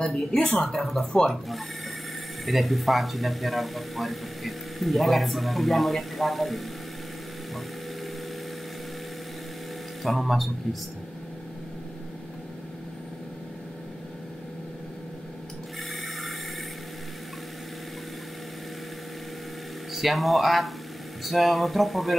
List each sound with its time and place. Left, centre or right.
0.0 s speech: centre
0.7 s speech: centre
2.4 s speech: centre
10.0 s speech: centre
19.9 s speech: centre